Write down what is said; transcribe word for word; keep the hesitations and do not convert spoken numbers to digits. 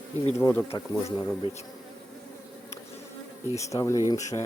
І відводок так можна робити. І ставлю їм ще.